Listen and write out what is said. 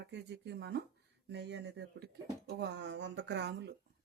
కేజీకి మనం నెయ్యి అనేటప్పటికి ఒక 100 గ్రాములు.